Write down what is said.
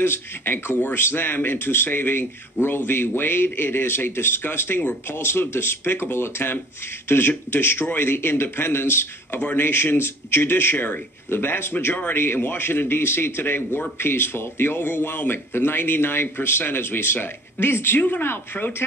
And coerce them into saving Roe v. Wade. It is a disgusting, repulsive, despicable attempt to destroy the independence of our nation's judiciary. The vast majority in Washington, D.C. today were peaceful. The overwhelming, the 99%, as we say. These juvenile protests.